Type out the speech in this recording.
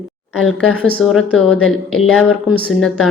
അൽ കഹ്ഫ് സൂറത്ത് ഓതൽ എല്ലാവർക്കും സുന്നത്താണ്.